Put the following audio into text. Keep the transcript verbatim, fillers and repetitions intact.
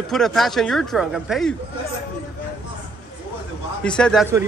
Put a patch on your trunk and pay you. He said that's what he.